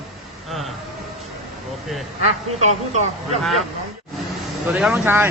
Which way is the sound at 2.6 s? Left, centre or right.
Right.